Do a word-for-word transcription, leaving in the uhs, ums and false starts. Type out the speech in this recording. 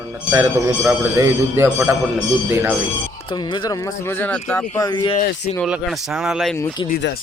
અત્યારે તો મિત્રો આપણે જઈ દૂધ દેવા ફટાફટ ને દૂધ દઈને આવી. તો મિત્રો, મસ્ત મજાના તાપા વીઆઈસી ઓલા કણ સાણા લાઈન મૂકી દીધા.